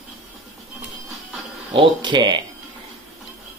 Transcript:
オッケー。